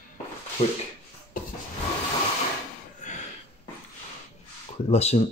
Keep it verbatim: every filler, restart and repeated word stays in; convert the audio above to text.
Quick, quick lesson.